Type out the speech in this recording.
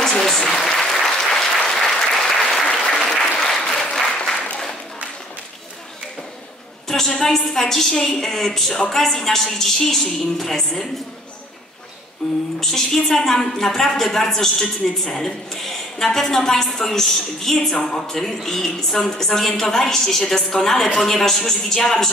Młodzieży. Proszę Państwa, dzisiaj przy okazji naszej dzisiejszej imprezy przyświeca nam naprawdę bardzo szczytny cel. Na pewno Państwo już wiedzą o tym i zorientowaliście się doskonale, ponieważ już widziałam, że